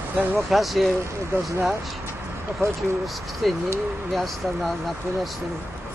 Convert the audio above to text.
Miałem okazję go znać. Pochodził z Ktyni, miasta na północnym